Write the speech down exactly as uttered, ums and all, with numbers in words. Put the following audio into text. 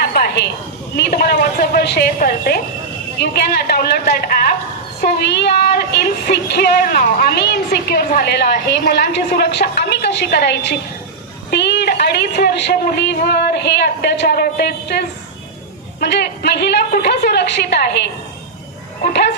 App आहे, मी तुम्हाला व्हॉट्सअपवर शेअर करते. You can download that app. So we are insecure now. आम्ही इनसिक्युअर झालेलो आहे. मुलांची सुरक्षा आम्ही कशी करायची? दीड अडीच वर्ष मुलीवर हे अत्याचार होते. It is म्हणजे महिला कुठं सुरक्षित आहे? कुठं?